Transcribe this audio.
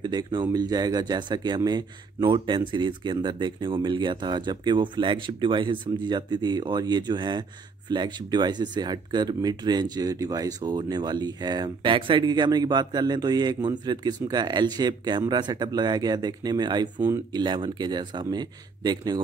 देखने को मिल जाएगा, जैसा कि हमें नोट 10 सीरीज़ के अंदर देखने को मिल गया था, जबकि वो फ्लैगशिप डिवाइसेस समझी जाती थी और ये जो है फ्लैगशिप डिवाइसेस से हटकर mid range device होने वाली है। बैक साइड के कैमरे की बात कर लें तो ये एक मुनफरिद किस्म का L shape camera setup लगाया गया है, देखने में आईफोन 11 के जैसा हमें देखने को।